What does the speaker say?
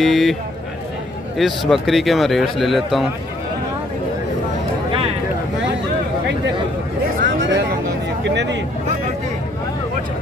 इस बकरी के मैं रेट्स ले लेता हूँ।